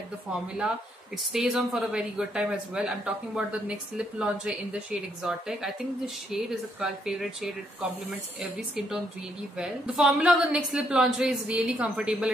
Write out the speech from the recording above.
The formula, it stays on for a very good time as well. I'm talking about the NYX Lip Lingerie in the shade Exotic. I think this shade is a cult favorite shade. It complements every skin tone really well. The formula of the NYX Lip Lingerie is really comfortable.